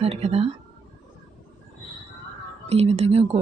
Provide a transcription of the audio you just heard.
కదా, ఈ విధంగా.